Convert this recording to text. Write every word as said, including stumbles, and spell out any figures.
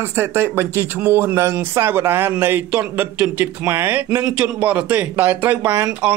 ស្ថិតិបញ្ជីឈ្មោះនិងសាវតានៃទណ្ឌិតជនជាតិខ្មែរនិងជនបរទេសដែលត្រូវបានអង្គ